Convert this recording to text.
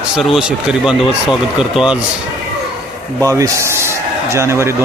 सर्व शेतकरी बांधवाचं स्वागत करतो. आज 22 जानेवारी.